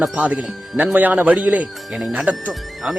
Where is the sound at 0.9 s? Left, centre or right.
Right.